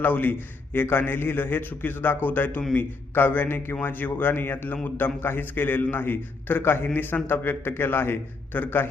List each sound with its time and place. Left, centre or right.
0.0 s a man's voice: left